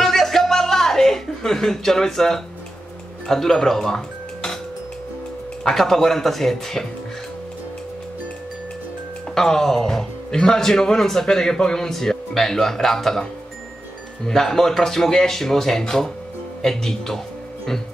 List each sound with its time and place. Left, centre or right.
0.0 s chuckle: centre
3.3 s speech: centre
5.6 s speech: centre
9.3 s speech: centre
14.2 s speech: centre